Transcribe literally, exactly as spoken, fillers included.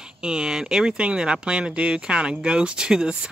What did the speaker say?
and everything that I plan to do kind of goes to the